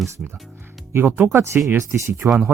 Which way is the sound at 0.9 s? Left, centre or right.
Right.